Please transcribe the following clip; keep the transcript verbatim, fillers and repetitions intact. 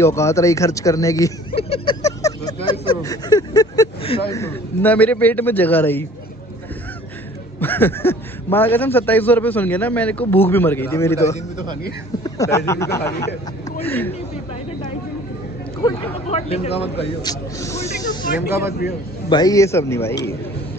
औकात रही खर्च करने की ना मेरे पेट में जगह रही। माँ कसम सत्ताईस सौ रुपये सुन के ना मेरे को भूख भी मर गई थी मेरी तो। भी तो खानी है, भी तो खानी है। लिम्का मत खाइयो, लिम्का मत पियो भाई, ये सब नहीं भाई।